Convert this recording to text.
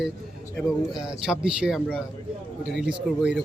এবং 26-এ আমরা ওটা রিলিজ করবো এরকম।